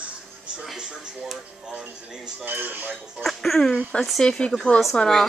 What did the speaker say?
Served a search warrant on Janine Snyder and Michael Thornton. Let's see if you can pull this one off.